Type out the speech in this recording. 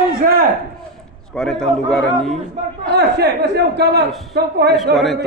Os 40 anos do Guarani. Oxê, você é um cara, só um corredor. Os 40.